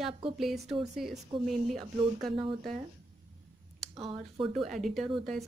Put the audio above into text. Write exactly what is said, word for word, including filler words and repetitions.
आपको play store से इसको मेनली अपलोड करना होता है और फ़ोटो एडिटर होता है।